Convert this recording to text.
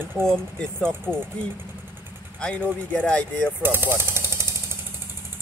Home is suck pokey. I know we get idea from, but.